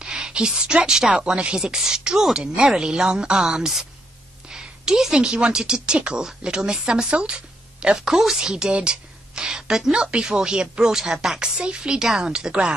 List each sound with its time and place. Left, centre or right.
0.0 s a woman's voice: centre
4.5 s a sound: centre
5.2 s a woman's voice: centre